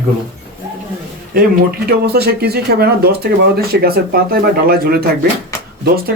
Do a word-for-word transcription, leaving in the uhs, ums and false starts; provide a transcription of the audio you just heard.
এই মটকিটা অবস্থা সে কিছুই খাবে না, দশ থেকে বারো দিন সে গাছের পাতায় বা ডালায় ঝুলে থাকবে। দশ থেকে।